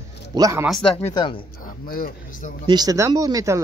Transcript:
Bular hammasi документальный. Hamma yo'q, bizda bunaqa. Nechtadan bu metallar?